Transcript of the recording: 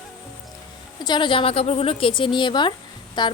তো চলো জামা কাপড়গুলো কেচে নিয়ে এবার।